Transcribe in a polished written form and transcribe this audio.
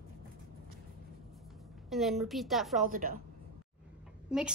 And then repeat that for all the dough. Mix